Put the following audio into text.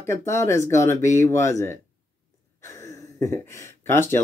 Thought it was gonna be, was it? Cost you a